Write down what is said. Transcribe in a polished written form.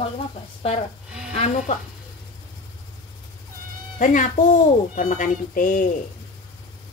Bar anu kok. Bar nyapu, bar makani pitik.